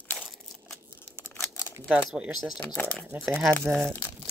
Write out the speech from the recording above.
That's what your systems were. And if they had the